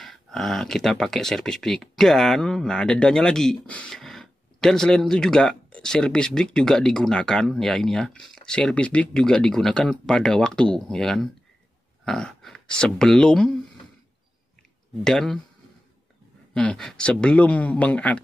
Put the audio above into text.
Nah, kita pakai service brake. Dan nah ada dannya lagi. Dan selain itu juga service brake juga digunakan ya ini ya. Service brake juga digunakan pada waktu ya kan. Nah, sebelum dan sebelum.